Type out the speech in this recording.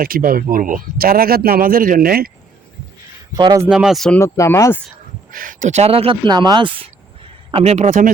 কিভাবে পড়ব? 4 রাকাত নামাজের জন্যে ফরজ নামাজ, সুন্নত নামাজ। তো 4 রাকাত নামাজ আপনি প্রথমে।